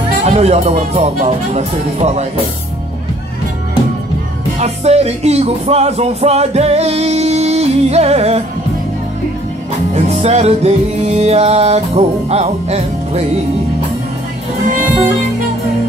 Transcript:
I know y'all know what I'm talking about when I say this part right here. I say the eagle flies on Friday, yeah. And Saturday I go out and play.